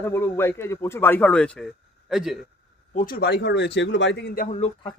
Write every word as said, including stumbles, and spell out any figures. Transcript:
বলবো বুবাইকে যে প্রচুর বাড়িঘর রয়েছে, এই যে প্রচুর বাড়িঘর রয়েছে, এগুলো বাড়িতে কিন্তু এখন লোক থাকে।